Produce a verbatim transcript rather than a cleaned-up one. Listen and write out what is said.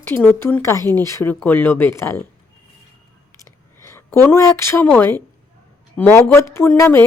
একটি নতুন কাহিনী শুরু করল বেতাল। কোনো এক সময় মগধপুর নামে।